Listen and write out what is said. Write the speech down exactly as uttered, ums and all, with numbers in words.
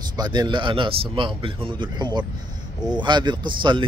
بعدين لقى ناس سماهم بالهنود الحمر. وهذه القصة اللي.